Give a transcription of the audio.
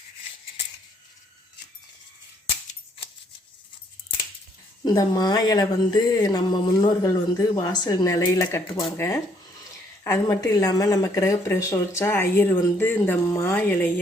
இந்த மா இலை வந்து நம்ம முன்னோர்கள் வந்து வாசல் நிலையில் கட்டுவாங்க. அது மட்டும் இல்லாமல் நம்ம கிரகப்பிரவேசம் வச்சா ஐயர் வந்து இந்த மா இலையை.